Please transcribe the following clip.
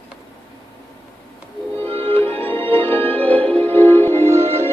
(no speech)